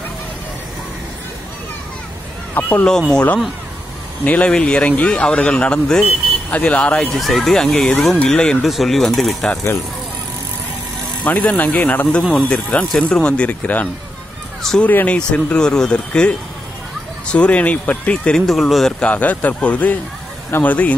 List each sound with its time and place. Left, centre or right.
2.5 s speech: left
2.9 s speech: centre
6.9 s speech: centre
11.2 s speech: centre
18.9 s speech: centre